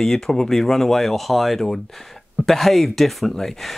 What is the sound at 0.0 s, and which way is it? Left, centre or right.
Speech, centre.